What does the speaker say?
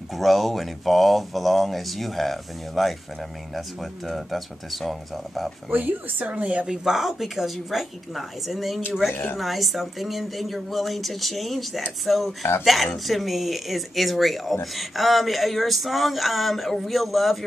Grow and evolve along as you have in your life. And I mean, that's what this song is all about for me. Well, you certainly have evolved because you recognize, and then you recognize something, and then you're willing to change that. So that to me is real. Your song, Real Love,